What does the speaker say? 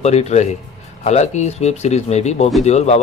Hit रहे। हालांकि इस वेब सीरीज में भी बॉबी देओल बाबा।